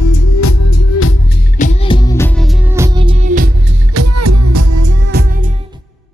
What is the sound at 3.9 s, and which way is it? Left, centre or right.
Music, right.